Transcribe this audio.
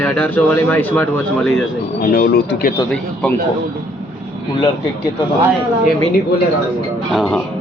1800 વાળીમાં smart watch મળી જશે. અને ઓલું તું કહેતો હતી પંખો, કુલર કંઈક કહેતો હતો. એ મિની કુલર આવશે. હા.